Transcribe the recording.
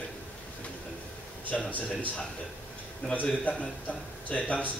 下场是很惨的。那么这个当然在当时。